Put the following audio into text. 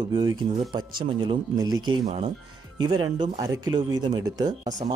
ഉപയോഗിക്കുന്നത് പച്ചമഞ്ഞളും നെല്ലിക്കയുമാണ്. ഇവ രണ്ടും 1/2 കിലോ വീതം എടുത്ത്.